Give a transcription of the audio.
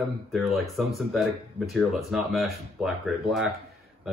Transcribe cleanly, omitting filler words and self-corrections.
They're like some synthetic material that's not mesh, black, gray, black.